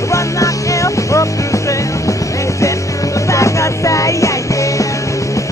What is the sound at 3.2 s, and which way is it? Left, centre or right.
Music, left.